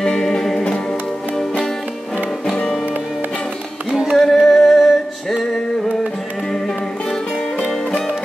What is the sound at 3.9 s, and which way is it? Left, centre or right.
Music, centre.